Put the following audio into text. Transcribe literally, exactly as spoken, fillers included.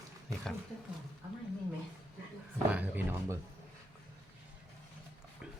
นี่ครับ เอามานี่ไหม มาให้พี่น้องเบิ่ง